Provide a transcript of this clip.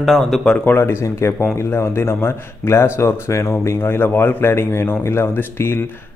வந்து pergola design கேட்போம், இல்லை வந்து நம்ம கிளாஸ் ஒர்க்ஸ் வேணும் அப்படிங்களா, இல்லை வால் கிளாடிங் வேணும், இல்லை வந்து ஸ்டீல்.